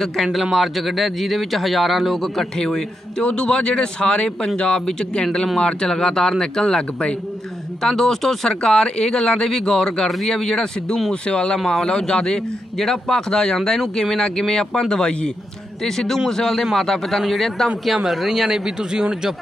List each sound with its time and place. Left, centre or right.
0.0 s a man's voice: centre
2.5 s speech: centre
7.8 s speech: centre
12.7 s a man's voice: centre